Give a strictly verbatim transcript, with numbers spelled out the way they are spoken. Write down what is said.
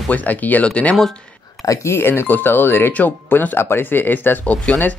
Pues aquí ya lo tenemos. Aquí en el costado derecho pues nos aparece estas opciones.